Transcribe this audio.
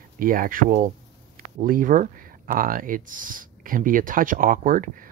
The actual lever. It's can be a touch awkward.